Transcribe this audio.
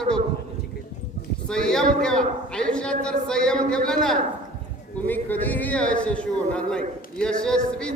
डोकं. संयम ठेवा. आयुष्यात जर संयम ठेवला ना, तुम्ही कधीही अयशस्वी होणार नाही. यशस्वी.